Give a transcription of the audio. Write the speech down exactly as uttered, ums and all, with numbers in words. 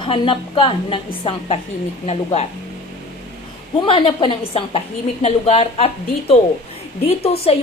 Hanap ka ng isang tahimik na lugar. Humanap ka ng isang tahimik na lugar at dito, dito sa